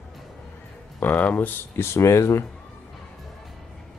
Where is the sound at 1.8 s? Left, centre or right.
Left.